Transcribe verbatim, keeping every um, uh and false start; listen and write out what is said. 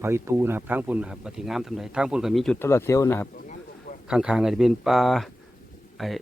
ผักอีตูนะครับทางพุ่นนะครับปฏิงามทำไดทางพุ่นก็มีจุดโซลาร์เซลล์นะครับ ข้างๆก็จะเป็นป่า ไอ้